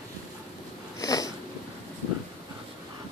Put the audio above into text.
(no speech)